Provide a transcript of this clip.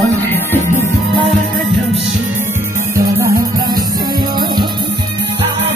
떠날 때 말없이 떠나가세요.